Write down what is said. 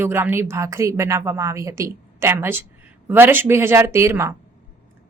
કિલોગ્રામની ભાખરી બનાવવામાં આવી હતી. તેમજ વર્ષ 2013માં.